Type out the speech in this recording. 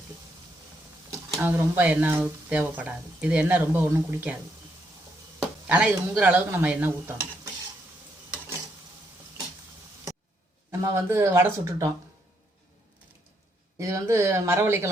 நமக்கு ரொம்ப எண்ணெய் தேவைப்படாது. இது எண்ணெய் ரொம்ப ஒன்றும் குடிக்காது. ஆனால் இது முங்குற அளவுக்கு நம்ம எண்ணெய் ஊற்றணும். நம்ம வந்து வடை சுட்டுட்டோம். இது வந்து மரவள்ளி.